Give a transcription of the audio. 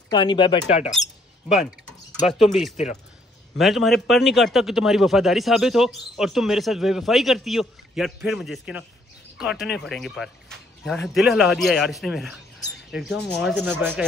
कहानी bye bye Tata बंद, बस तुम भी इस तरह। मैं तुम्हारे पर नहीं काटता कि तुम्हारी वफादारी साबित हो और तुम मेरे साथ बेवफाई करती हो यार। फिर मुझे इसके ना काटने पड़ेंगे पर। यार दिल हिला दिया यार इसने मेरा एकदम। वहाँ से मैं।